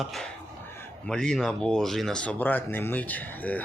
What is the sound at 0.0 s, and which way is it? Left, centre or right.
Speech, centre.